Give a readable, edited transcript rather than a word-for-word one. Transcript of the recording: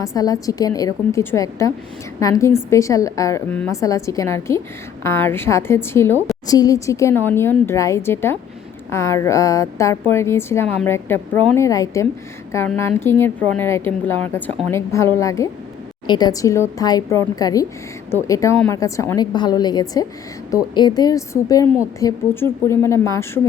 মাসালা চিকেন এরকম কিছু একটা, নানকিং স্পেশাল আর মাসালা চিকেন আর কি। আর সাথে ছিল chilli chicken onion dry যেটা। আর তারপরে নিয়েছিলাম আমরা একটা প্রনের আইটেম, কারণ নানকিংয়ের প্রনের আইটেমগুলো আমার কাছে অনেক ভালো লাগে। এটা ছিল থাই প্রন কারি, তো এটাও আমার কাছে অনেক ভালো লেগেছে। তো এদের স্যুপের মধ্যে প্রচুর পরিমাণে মাশরুম।